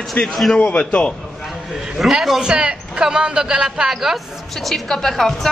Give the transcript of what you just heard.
Ćwierćfinałowe to FC Komando Galapagos przeciwko Pechowcom.